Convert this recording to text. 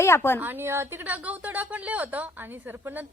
आपण. आणि तिकडं गवतडा पण लय होतं आणि सरपण.